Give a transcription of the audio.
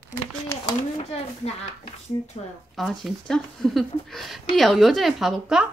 우리끼리 없는 줄 알고 그냥 지나쳐요. 아, 진짜? 이 여자애 봐볼까?